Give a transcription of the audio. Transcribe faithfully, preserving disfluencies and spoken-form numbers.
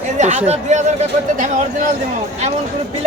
হাজার দুই হাজার টাকা করতে আমি অরিজিনাল দিব, এমন কোন।